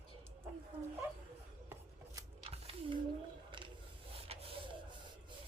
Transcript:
12번.